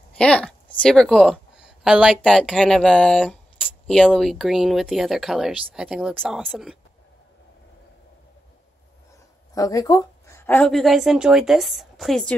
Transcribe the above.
Yeah, super cool. I like that kind of a yellowy green with the other colors. I think it looks awesome. Okay, cool. I hope you guys enjoyed this. Please do.